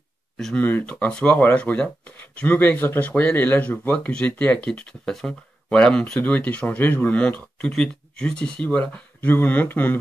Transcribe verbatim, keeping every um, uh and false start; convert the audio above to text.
Je me, un soir, voilà, je reviens, je me connecte sur Clash Royale et là je vois que j'ai été hacké de toute façon. Voilà, mon pseudo a été changé, je vous le montre tout de suite, juste ici, voilà. Je vous le montre, mon